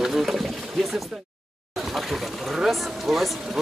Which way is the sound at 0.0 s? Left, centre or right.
Centre.